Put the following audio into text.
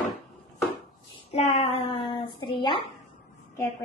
La stria, che è